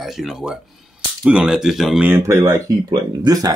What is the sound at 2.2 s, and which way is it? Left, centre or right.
Speech, right.